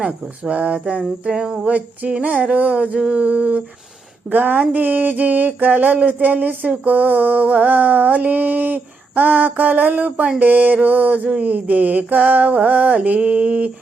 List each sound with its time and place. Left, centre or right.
0.0 s speech: right
1.3 s a sound: centre
1.6 s speech: right
4.3 s mantra: right
11.3 s mantra: right
13.1 s speech: right